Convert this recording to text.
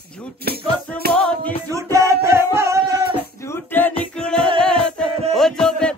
झूठी कसमों की झूठे थे वादे, झूठे निकले तेरे। ओ जो।